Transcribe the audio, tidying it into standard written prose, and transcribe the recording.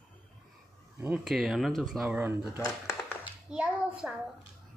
Okay, another flower on the top. Yellow flower.